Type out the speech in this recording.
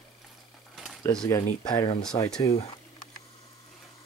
This has got a neat pattern on the side too.